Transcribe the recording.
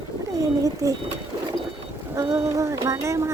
ได้ยินนี่ติ เอ้ย มาแล้ว มา